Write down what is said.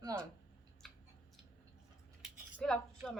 Ngon. Kila kusema.